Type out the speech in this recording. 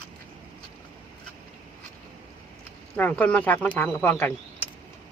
บางคนมาทักมาถามกับพ้องกัน